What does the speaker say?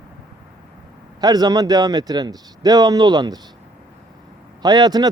Her zaman devam ettirendir. Devamlı olandır. Hayatına